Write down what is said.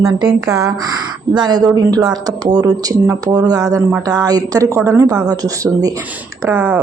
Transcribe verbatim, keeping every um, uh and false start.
అంటే ఇంకా దానికి తోడు ఇంట్లో అత్త పోరు చిన్న పోరు కాదనమాట. ఆ ఇద్దరి కోడల్ని బాగా చూస్తుంది. ప్ర.